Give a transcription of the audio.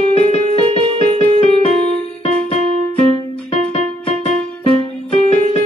(no speech)